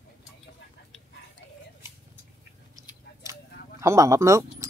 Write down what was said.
Không bằng bắp nước.